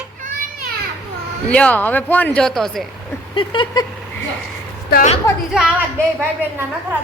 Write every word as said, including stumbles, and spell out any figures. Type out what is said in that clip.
લ્યો, હવે ફોન જોતો છે. તો આખો દી જો આવા જ બે ભાઈ બહેન ના નખરા.